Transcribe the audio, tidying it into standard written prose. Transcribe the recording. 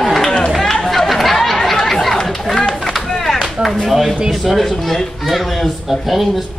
Oh, maybe All right, the percentage of Natalers attending this